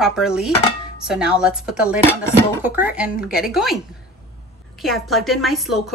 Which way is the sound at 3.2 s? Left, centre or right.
Left.